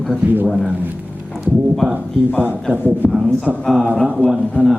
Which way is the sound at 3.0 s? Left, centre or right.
Left.